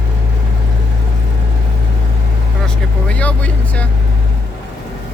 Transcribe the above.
Трошки повийобуємося.